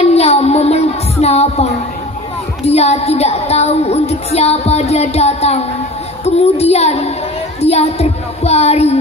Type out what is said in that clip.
Memeluk senapang. Dia tidak tahu untuk siapa dia datang. Kemudian dia terbaring.